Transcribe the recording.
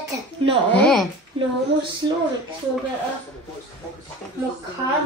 No. হ্যাঁ। No, more slow makes more better. More calm.